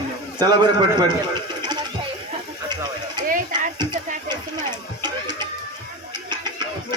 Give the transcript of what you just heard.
चला बरं पटपट.